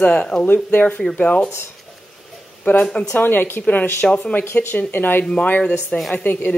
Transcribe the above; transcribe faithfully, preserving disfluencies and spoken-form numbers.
A, a loop there for your belt. But I'm, I'm telling you, I keep it on a shelf in my kitchen, and I admire this thing. I think it